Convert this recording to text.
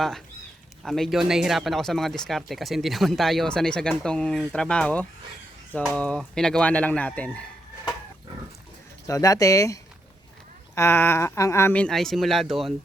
Medyo nahihirapan ako sa mga diskarte kasi hindi naman tayo sanay sa gantong trabaho. So, pinagawa na lang natin. So, dati, ang amin ay simula doon.